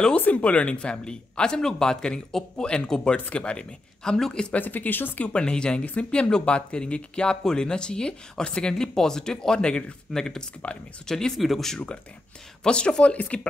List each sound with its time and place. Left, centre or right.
0.2 s speech: left
4.6 s speech: left
5.3 s speech: centre
10.6 s speech: left
11.1 s speech: centre
11.4 s speech: centre
12.6 s speech: centre